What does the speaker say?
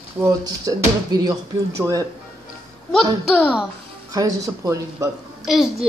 Well, it's the end of the video. Hope you enjoy it. What the kind of disappointing, but is this?